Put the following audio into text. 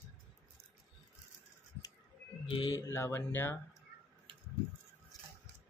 A Lavanya.